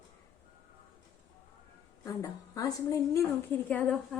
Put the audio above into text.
ആണ്ടോ ആശുമോൾ എന്നെ നോക്കിയിരിക്കാതോ.